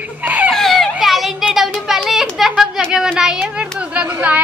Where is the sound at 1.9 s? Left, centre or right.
Centre.